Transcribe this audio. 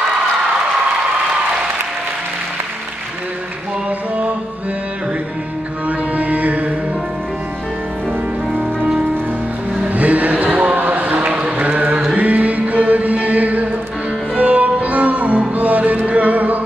It was a very good year. It was a very good year for blue-blooded girls.